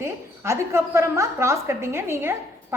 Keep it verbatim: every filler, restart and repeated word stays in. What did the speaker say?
அதுக்கப்புறமா கிராஸ் கட்டிங்கை நீங்கள்.